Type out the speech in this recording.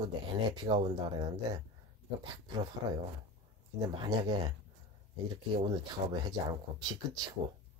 내내 비가 온다 그랬는데 이거 100% 살아요. 근데 만약에 이렇게 오늘 작업을 하지 않고 비 그치고.